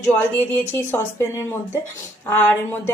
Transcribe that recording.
জল দিয়ে দিয়েছি সসপ্যানের মধ্যে, আর এর মধ্যে।